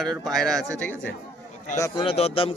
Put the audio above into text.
পায়রা আছে, ঠিক আছে? তো আপনারা দরদাম।